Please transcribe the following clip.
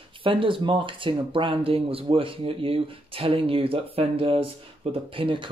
Fender's marketing and branding was working at you, telling you that Fenders were the pinnacle.